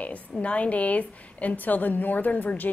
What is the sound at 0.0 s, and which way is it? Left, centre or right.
A woman's voice, left.